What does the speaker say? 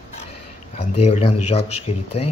Andei olhando os jogos que ele tem.